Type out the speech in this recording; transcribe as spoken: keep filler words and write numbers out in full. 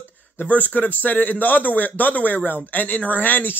The verse could have said it in the other way, the other way around. And in her hand he